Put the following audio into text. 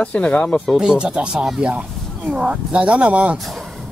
Lasi na gamba soto. Pinciate a sabia. Dai, dame a man.